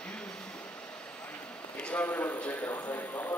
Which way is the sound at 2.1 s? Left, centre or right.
Left.